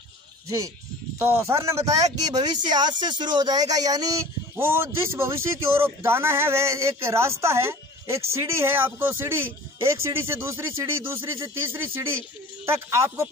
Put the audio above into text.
जी, तो सर ने बताया कि भविष्य आज से शुरू हो जाएगा, यानी वो जिस भविष्य की ओर जाना है वह एक रास्ता है, एक सीढ़ी है। आपको सीढ़ी, एक सीढ़ी से दूसरी सीढ़ी, दूसरी से तीसरी सीढ़ी तक आपको।